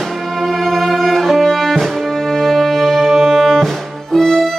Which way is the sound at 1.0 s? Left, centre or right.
Centre.